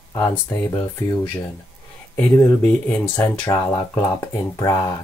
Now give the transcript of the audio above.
Unstable Fusion. It will be in Centrala Club in Prague.